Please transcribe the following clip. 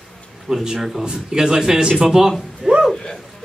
What a jerk off. You guys like fantasy football? Woo!